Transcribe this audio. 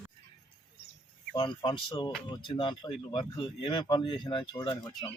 Funds వచ్చిన దాంట్లో వీళ్ళు వర్క్ ఏమేమి పనులు చేసినా అని చూడడానికి వచ్చినాము.